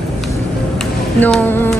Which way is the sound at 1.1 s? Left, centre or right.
Centre.